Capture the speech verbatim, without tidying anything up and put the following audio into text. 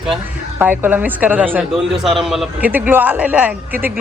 बायकोला मिस करत असेल. दोन दिवस आराम मला. किती ग्लो आलेला आहे, किती.